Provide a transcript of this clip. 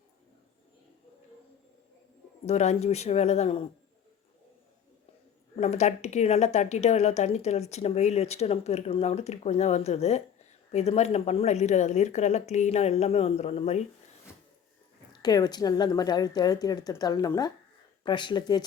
இது ஒரு 5 நிமிஷம் வேலை தாங்க. நம்ம தட்டிக்கு நல்லா தட்டிட்டு எல்லாம் தண்ணி தெளித்து நம்ம வெயில் வச்சுட்டு நம்ம பெருக்கணும்னா கூட திருப்பி கொஞ்சம் வந்துடுது. இப்போ இது மாதிரி நம்ம பண்ணோம்னா அதில் இருக்கிற எல்லாம் க்ளீனாக எல்லாமே வந்துடும். இந்த மாதிரி கீழே வச்சு நல்லா இந்த மாதிரி அழுத்தி அழுத்தி எடுத்து தள்ளினோம்னா ப்ரஷ்ஷில் தேய்ச்சி.